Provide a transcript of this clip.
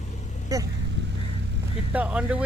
Okay. Kita on the way.